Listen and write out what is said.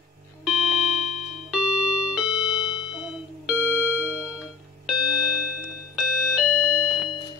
(no speech)